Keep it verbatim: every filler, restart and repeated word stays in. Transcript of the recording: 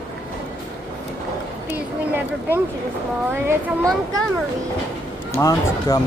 Because we've never been to this mall, and it's a Montgomery. Montgomery.